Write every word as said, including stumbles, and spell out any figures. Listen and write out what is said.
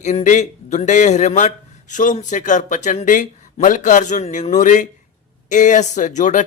Indi, Dundayya Hiremath, Somashekar Pachandi, Mallikarjun Ningnuri, A S.